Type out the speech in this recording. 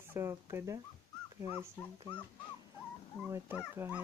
Совка, да? Красненькая. Вот такая.